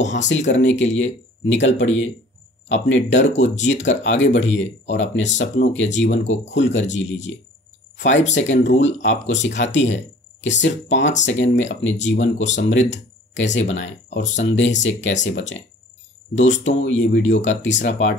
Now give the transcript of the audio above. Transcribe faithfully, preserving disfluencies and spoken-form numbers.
हासिल करने के लिए निकल पड़िए, अपने डर को जीत कर आगे बढ़िए और अपने सपनों के जीवन को खुलकर जी लीजिए। Five second rule आपको सिखाती है कि सिर्फ पाँच सेकेंड में अपने जीवन को समृद्ध कैसे बनाएं और संदेह से कैसे बचें। दोस्तों, ये वीडियो का तीसरा पार्ट।